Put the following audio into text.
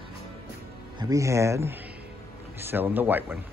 that we had. He's selling the white one.